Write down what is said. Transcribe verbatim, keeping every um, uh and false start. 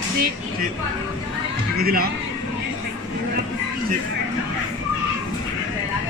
Sì. Sì. Vengo di là? Sì.